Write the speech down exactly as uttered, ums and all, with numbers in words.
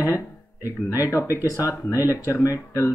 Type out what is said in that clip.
हैं एक नए टॉपिक के साथ नए लेक्चर में। टिल।